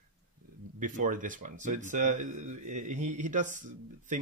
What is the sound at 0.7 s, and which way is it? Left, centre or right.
Speech, right.